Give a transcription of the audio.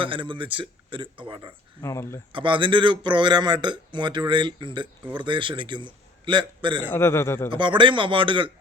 അനുബന്ധിച്ച് ഒരു അവാർഡാണ്. ആണല്ലേ. അപ്പോൾ അതിന്റെ ഒരു പ്രോഗ്രാമായിട്ട് മൂവാറ്റുപുഴയിൽ ഉണ്ട്. പ്രത്യേകം ക്ഷണിക്കുന്നു അല്ലേ പെരേര? അതെ അതെ അതെ അതെ. അപ്പോൾ അവിടെയും അവാർഡുകൾ.